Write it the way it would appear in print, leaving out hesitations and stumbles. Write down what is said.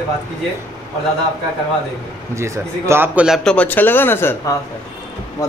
बात कीजिए और दादा आपका करवा देंगे। जी सर। तो आपको लैपटॉप अच्छा लगा ना सर? हाँ सर।